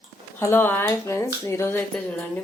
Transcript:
Hello hi friends, ఈరోజు అయితే చూడండి.